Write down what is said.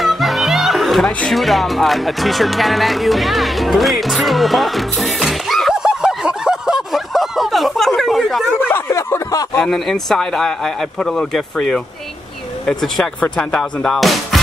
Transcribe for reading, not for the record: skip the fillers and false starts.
Can I shoot a t-shirt cannon at you? Yeah. 3, 2, 1. What the fuck are you doing? I don't know. And then inside, I put a little gift for you. Thank you. It's a check for $10,000.